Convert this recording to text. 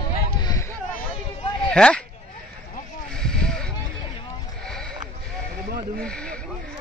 है?